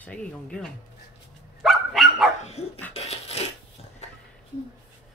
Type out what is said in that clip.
Shaggy gonna get him.